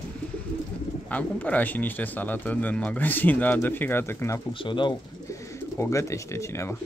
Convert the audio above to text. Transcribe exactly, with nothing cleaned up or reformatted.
Am cumpărat și niște salată din magazin, dar de fiecare dată când apuc să o dau, o gătește cineva.